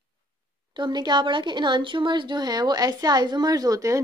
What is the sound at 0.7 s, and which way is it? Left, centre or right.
Speech, right.